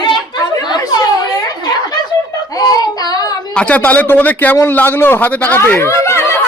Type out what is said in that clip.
আচ্ছা, তাহলে তোমাদের কেমন লাগলো হাতে টাকা পেয়ে?